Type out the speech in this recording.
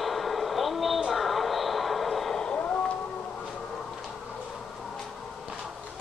They may not.